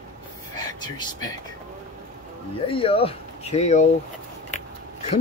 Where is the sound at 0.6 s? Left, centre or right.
Centre.